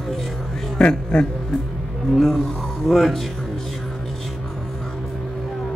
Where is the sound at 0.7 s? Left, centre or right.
Centre.